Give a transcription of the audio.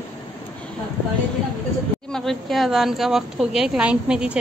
मगरिब के अज़ान का वक्त हो गया है, क्लाइंट मेरी।